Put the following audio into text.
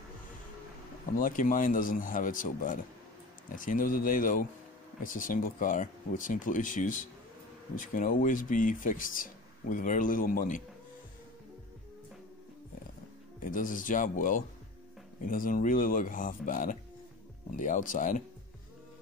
I'm lucky mine doesn't have it so bad. At the end of the day though, it's a simple car with simple issues which can always be fixed with very little money. It does its job well. It doesn't really look half bad on the outside.